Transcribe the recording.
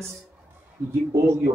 You owe your